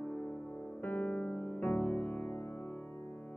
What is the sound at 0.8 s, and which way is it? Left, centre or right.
Music, left.